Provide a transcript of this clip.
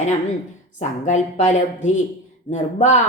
സങ്കൽപ്പലബ്ധി.